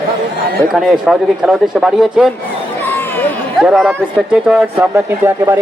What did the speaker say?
ওইখানে সহযোগী খেলা উদ্দেশ্যে বাড়িয়েছেন। There are of spectators, আমরা কিন্তু একেবারে।